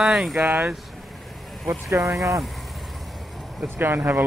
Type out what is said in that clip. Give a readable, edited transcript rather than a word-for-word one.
Hey guys, what's going on? Let's go and have a